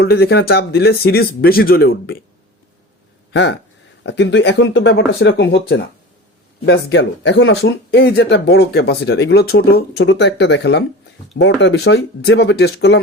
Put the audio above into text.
Voltage এখানে চাপ দিলে সিরিজ বেশি জ্বলে উঠবে। হ্যাঁ, কিন্তু এখন তো ব্যাপারটা সেরকম হচ্ছে না। ব্যাস গেল। এখন আসুন, এই যে একটা বড় ক্যাপাসিটার, এগুলো ছোট ছোটটা একটা দেখালাম, বড়টার বিষয় যেভাবে টেস্ট করলাম।